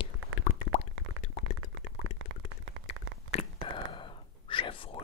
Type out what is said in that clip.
Chevrolet.